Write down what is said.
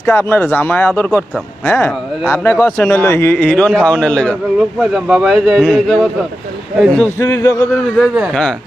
আপনার জামাই আদর করতাম, হ্যাঁ, আপনি করছেন হলো হিরণ খাওয়ানোর লেগে। লোক পাইতাম বাবা, এই যে এই জগৎ, এই চুপচুপি জগতের ভিতরে। হ্যাঁ।